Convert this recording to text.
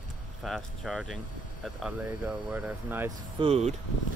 Fast charging at Allego, where there's nice food.